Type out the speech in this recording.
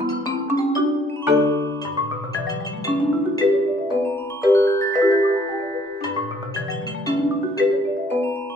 (no speech)